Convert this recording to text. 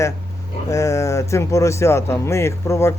цим поросятам. Ми їх провакцинуємо.